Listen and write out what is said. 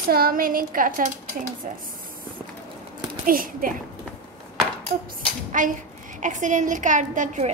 So many cut up things. There. Oops, I accidentally cut the dress.